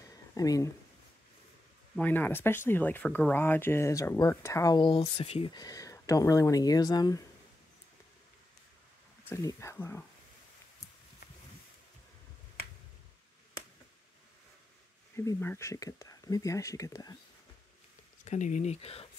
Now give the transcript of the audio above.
I mean, why not? Especially like for garages or work towels if you don't really want to use them. That's a neat pillow. Maybe Mark should get that. Maybe I should get that. It's kind of unique.